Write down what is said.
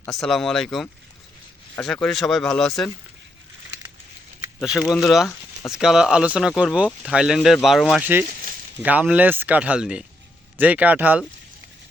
আসসালামু আলাইকুম। আশা করি সবাই ভালো আছেন। দর্শক বন্ধুরা, আজকে আলোচনা করব থাইল্যান্ডের 12 মাসি গামলেস কাঁঠাল নিয়ে। যেই কাঁঠাল